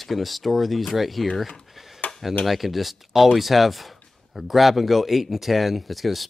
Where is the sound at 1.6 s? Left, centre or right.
Centre.